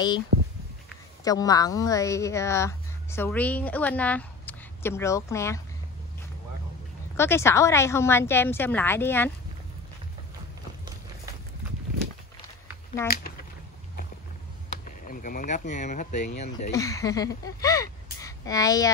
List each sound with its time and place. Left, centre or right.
1.2 s a woman's voice: centre
7.2 s speech: centre
13.0 s speech: centre
14.9 s speech: left